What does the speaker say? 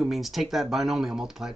means take that binomial, multiply it